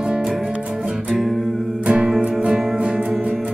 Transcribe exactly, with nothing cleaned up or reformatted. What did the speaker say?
Do, do.